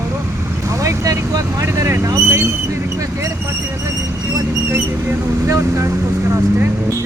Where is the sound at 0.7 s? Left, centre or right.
Right.